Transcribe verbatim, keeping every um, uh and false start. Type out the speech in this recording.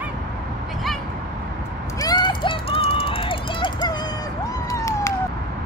Hey, hey. Yes, good boy! Yes! Woo!